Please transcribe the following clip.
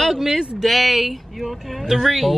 Vlogmas day You okay? 3.